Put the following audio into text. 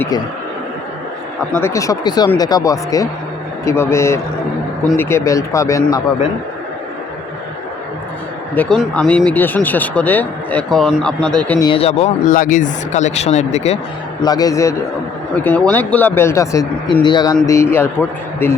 দিকে। আপনাদেরকে সব কিছু আমি দেখাবো আজকে, কিভাবে কোন দিকে বেল্ট পাবেন না পাবেন। দেখুন, আমি ইমিগ্রেশন শেষ করে এখন আপনাদেরকে নিয়ে যাব লাগেজ কালেকশনের দিকে। লাগেজের ওইখানে অনেকগুলা বেল্ট আছে ইন্দিরা গান্ধী এয়ারপোর্ট দিল্লি।